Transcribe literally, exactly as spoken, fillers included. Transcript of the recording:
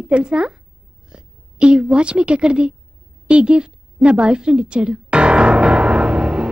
తెలుసా? ఈ వాచ్ మీకు ఎక్కడిది? ఈ గిఫ్ట్ నా బాయ్ ఫ్రెండ్ ఇచ్చాడు.